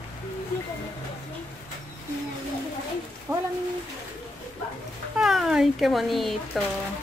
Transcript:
Hola, mi. Ay, qué bonito.